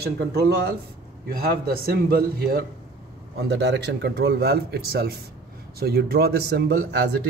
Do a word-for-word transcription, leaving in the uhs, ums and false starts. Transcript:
Control valve, you have the symbol here on the direction control valve itself. So you draw this symbol as it